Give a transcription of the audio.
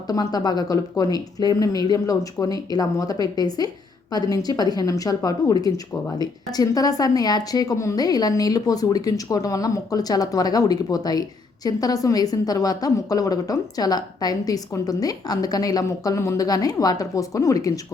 మొత్తం అంతా బాగా కలుపుకొని ఫ్లేమ్ని మీడియంలో ఉంచుకొని ఇలా మూత పెట్టేసి 10 నుంచి 15 నిమిషాల పాటు ఉడికించుకోవాలి. చింతరసాన్ని యాడ్ చేయకముందే ఇలా నీళ్లు పోసి ఉడికించుకోవడం వల్ల ముక్కలు చాలా త్వరగా ఉడికిపోతాయి. చింతరసం వేసిన తర్వాత ముక్కలు ఉడకటం చాలా టైం తీసుకుంటుంది. అందుకని ఇలా ముక్కలను ముందుగానే వాటర్ పోసుకొని ఉడికించుకోవాలి.